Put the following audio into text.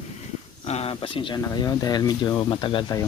Pasensya na kayo dahil medyo matagal tayo.